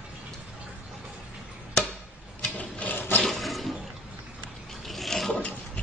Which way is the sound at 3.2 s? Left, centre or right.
Centre.